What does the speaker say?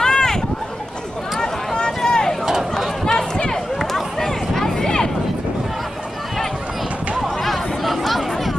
That's it. That's it. That's it.